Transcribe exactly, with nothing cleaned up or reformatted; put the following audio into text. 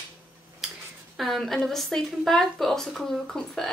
Um, another sleeping bag, but also comes with a comforter.